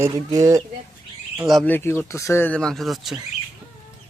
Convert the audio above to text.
এদিক দিয়ে লাভলি কি করতেছে, যে মাংস ধরছে।